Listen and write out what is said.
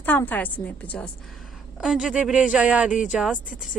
Tam tersini yapacağız. Önce debriyajı ayarlayacağız.